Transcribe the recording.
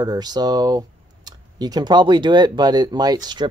So you can probably do it, but it might strip